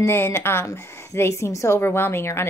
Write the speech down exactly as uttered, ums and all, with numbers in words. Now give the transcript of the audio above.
And then um, they seem so overwhelming or